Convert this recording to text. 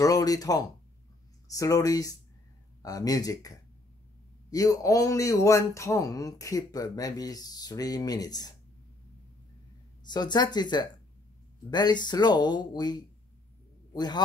Slowly tone, slowly music. You only one tone keep maybe 3 minutes. So that is very slow. We.